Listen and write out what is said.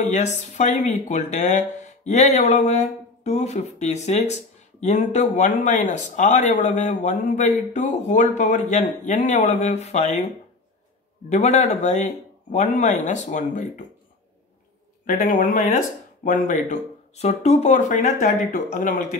S5 equal to A எவ்வளவு? 256 into 1 minus R எவ்வளவு? 1 by 2 whole power n, n எவ்வளவு? 5 divided by 1 minus 1 by 2, ரைட்டுங்க? 1 minus 1 by 2. So 2 power 5னா 32, அது நம்மளுக்கு.